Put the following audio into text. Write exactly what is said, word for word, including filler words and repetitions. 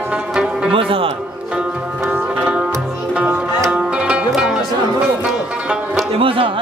Imasa. Imasa.